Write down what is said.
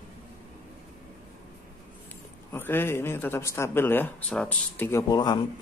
Oke, ini tetap stabil ya, 130,